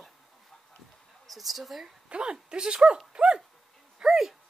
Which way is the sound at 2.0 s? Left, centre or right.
Right.